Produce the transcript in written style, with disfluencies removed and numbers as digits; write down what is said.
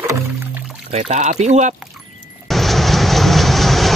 Kereta api uap.